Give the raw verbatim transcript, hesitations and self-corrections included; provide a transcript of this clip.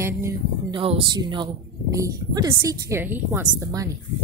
Man knows you know me. What does he care? He wants the money.